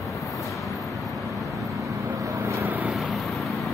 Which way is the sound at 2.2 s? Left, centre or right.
Right.